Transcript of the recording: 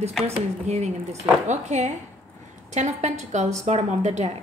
This person is behaving in this way. Okay. Ten of Pentacles, bottom of the deck.